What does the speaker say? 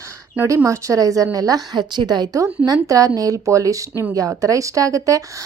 ನೋಡಿ, ಮಾಯ್ಶ್ಚರೈಸರ್ನೆಲ್ಲ ಹಚ್ಚಿದಾಯಿತು. ನಂತರ nail polish ನಿಮ್ಗೆ ಯಾವ ಥರ ಇಷ್ಟ ಆಗುತ್ತೆ.